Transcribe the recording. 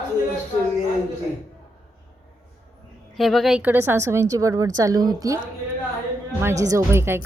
हे बघा, इकडे सासूबाईंची बडबड चालू होती. माझी जाऊबाई काय.